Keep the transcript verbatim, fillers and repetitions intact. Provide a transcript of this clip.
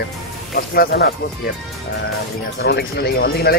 First கிளாஸான atmosphere. நீங்கள் சரௌண்டிங்ஸில் நீங்கள் வந்தீங்கனாலே.